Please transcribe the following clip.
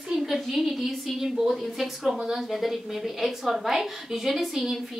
X-linked gene, it is seen in both in sex chromosomes, whether it may be X or Y, usually seen in